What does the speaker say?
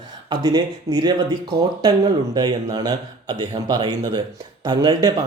അതിന് നിരവധി കോട്ടങ്ങളുണ്ട് എന്നാണ് അദ്ദേഹം പറയുന്നത്. തങ്ങളുടെ.